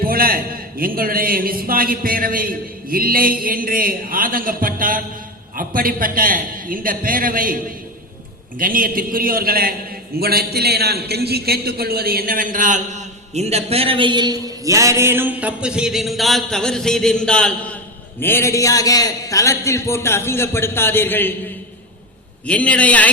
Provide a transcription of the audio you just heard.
போல எங்களுடைய மிஸ்பாகி பேரவை இல்லை என்று ஆதங்கப்பட்டார். அப்படிப்பட்ட இந்த பேரவை கண்ணியத்திற்குரியவர்களை, உங்களிடத்திலே நான் கெஞ்சி கேட்டுக்கொள்வது என்னவென்றால், இந்த பேரவையில் யாரேனும் தப்பு செய்திருந்தால், தவறு செய்திருந்தால் நேரடியாக தளத்தில் போட்டு அசிங்கப்படுத்தாதீர்கள். என்னுடைய